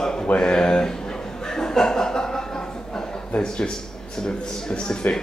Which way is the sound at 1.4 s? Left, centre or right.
Centre.